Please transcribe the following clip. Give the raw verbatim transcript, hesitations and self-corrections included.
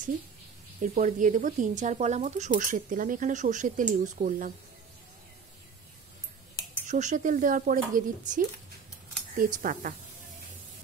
এরপর দিয়ে দেবো তিন চার পলা মতো সর্ষের তেল। আমি এখানে সর্ষের তেল ইউজ করলাম। সর্ষের তেল দেওয়ার পরে দিয়ে দিচ্ছি তেজপাতা।